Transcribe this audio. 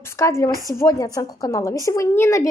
Выпускать для вас сегодня оценку канала. Если вы не наберете